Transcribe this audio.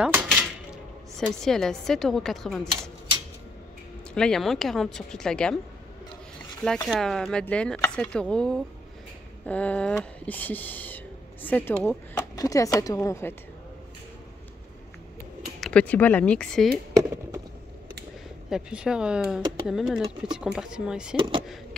Celle-ci, elle est à 7,90 €. Là, il y a moins 40 sur toute la gamme. Plaque à Madeleine, 7 €. Ici, 7 €. Tout est à 7 € en fait. Petit bol à mixer. Il y a plusieurs. Il y a même un autre petit compartiment ici.